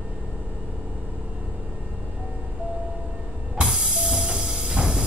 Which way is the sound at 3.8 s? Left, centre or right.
Right.